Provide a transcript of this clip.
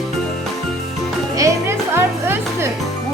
Emre Sarp Öztürk.